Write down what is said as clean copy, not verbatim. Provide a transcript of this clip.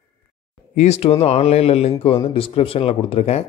East வந்து ஆன்லைனில் link வந்து டிஸ்கிரிப்ஷனில் கொடுத்துருக்கேன்.